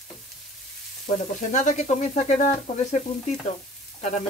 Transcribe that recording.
Bueno, pues en nada que comienza a quedar con ese puntito caramelizado.